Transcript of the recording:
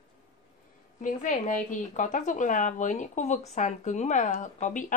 Miếng rẻ này thì có tác dụng là với những khu vực sàn cứng mà có bị.